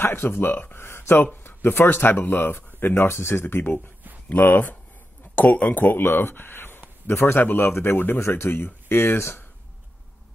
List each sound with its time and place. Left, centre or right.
0.0 s speech: left
0.7 s speech: left
2.9 s speech: left
4.3 s speech: left